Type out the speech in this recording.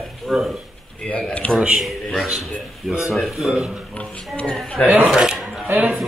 Yeah, I got it. Pressure. Yeah, Pressure. Yes, sir. That's pressure.